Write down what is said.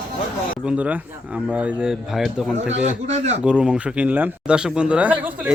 বন্ধুরা, আমরা এই যে ভাইয়ের দোকান থেকে গরুর মাংস কিনলাম। দর্শক বন্ধুরা।